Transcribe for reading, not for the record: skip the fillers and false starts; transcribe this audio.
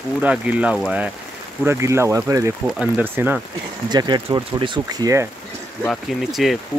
पूरा गिल्ला हुआ है, पूरा गिल्ला हुआ है। पर देखो अंदर से ना जैकेट थोड़ी थोड़ी सूखी है, बाकी नीचे।